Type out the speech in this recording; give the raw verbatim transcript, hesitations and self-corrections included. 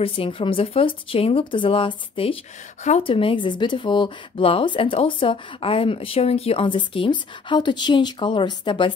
Everything from the first chain loop to the last stitch, how to make this beautiful blouse, and also I'm showing you on the schemes how to change colors step by